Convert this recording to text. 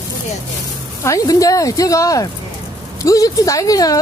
아니, 근데 제가 의식주 날개나.